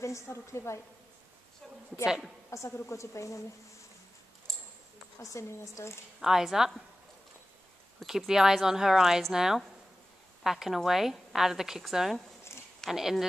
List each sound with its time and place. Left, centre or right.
0.0 s a woman's voice: left
2.0 s a woman's voice: centre
2.5 s a woman's voice: left
4.5 s a sound: centre
5.2 s a woman's voice: left
6.2 s a woman's voice: centre
8.3 s a woman's voice: centre
12.8 s speech: centre